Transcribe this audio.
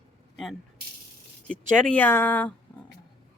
Yan. Chicheria.